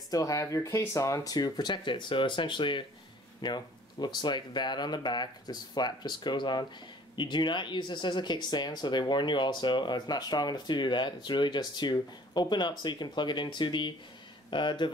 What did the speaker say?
Still have your case on to protect it. So essentially, you know, looks like that on the back. This flap just goes on. You do not use this as a kickstand, so they warn you also. It's not strong enough to do that. It's really just to open up so you can plug it into the device.